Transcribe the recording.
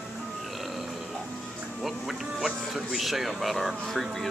What could we say about our previous?